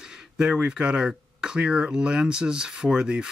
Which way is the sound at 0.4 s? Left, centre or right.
Centre.